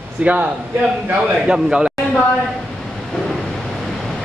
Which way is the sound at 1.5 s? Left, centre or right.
Centre.